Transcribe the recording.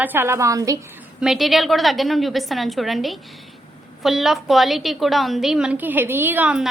చాలా బాగుంది. మెటీరియల్ కూడా దగ్గర నుండి చూపిస్తున్నాను చూడండి. Full of quality కూడా ఉంది మనకి, హెవీగా ఉంది.